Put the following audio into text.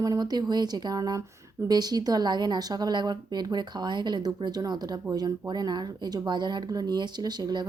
মতোই হয়েছে, কেননা বেশি তো আর লাগে না। সকালবেলা একবার পেট ভরে খাওয়া হয়ে গেলে দুপুরের জন্য অতটা প্রয়োজন পড়ে না। আর এই যে বাজার হাটগুলো নিয়ে এসেছিলো সেগুলো এখন।